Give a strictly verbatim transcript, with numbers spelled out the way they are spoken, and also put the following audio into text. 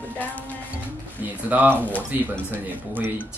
不到啊。你也知道，我自己本身也不会。